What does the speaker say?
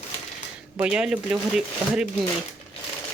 Бо я люблю грибні.